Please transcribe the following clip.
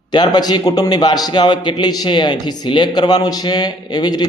ત્યાર પછી કુટુંબની વાર્ષિક આવક કેટલી છે, અહીંથી સિલેક્ટ કરવાનું છે. એવી જ રીતે.